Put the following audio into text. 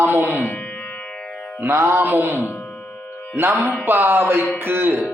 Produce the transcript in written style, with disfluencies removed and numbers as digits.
நாமும் நம் பாவைக்கு.